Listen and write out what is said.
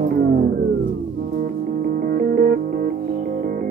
(no speech)